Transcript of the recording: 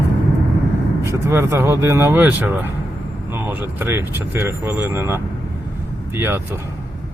Четверта година вечора. Ну, може, 3-4 хвилини на п'яту.